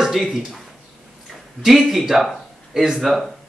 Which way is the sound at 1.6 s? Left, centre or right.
Centre.